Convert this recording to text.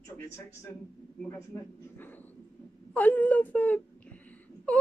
Drop me a text and we'll go from there. I love him.